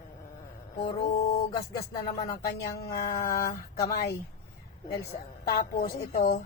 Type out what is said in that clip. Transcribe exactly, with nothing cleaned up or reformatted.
Puro gasgas na naman ang kanyang ah, kamay. Dahil sa- tapos ito,